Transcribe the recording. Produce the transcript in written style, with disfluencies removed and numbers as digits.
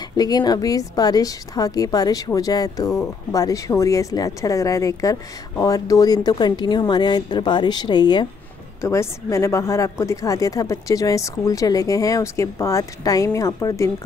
लेकिन अभी बारिश था कि बारिश हो जाए तो बारिश हो रही है, इसलिए अच्छा लग रहा है देखकर। और 2 दिन तो कंटिन्यू हमारे यहाँ इधर बारिश रही है। तो बस मैंने बाहर आपको दिखा दिया था। बच्चे जो हैं स्कूल चले गए हैं। उसके बाद टाइम यहाँ पर दिन।